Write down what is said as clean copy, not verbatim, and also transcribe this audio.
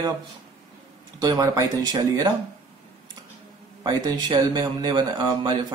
तो ये हमारा पाइथन शेल ये रहा। पाइथन शेल में हमने हमारे।